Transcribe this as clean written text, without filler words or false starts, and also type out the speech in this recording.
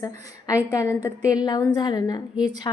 आणि त्यानंतर तेल लावून झालं ना, हे छान.